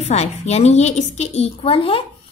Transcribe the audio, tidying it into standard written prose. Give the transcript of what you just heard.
5, यानी ये इसके इक्वल है।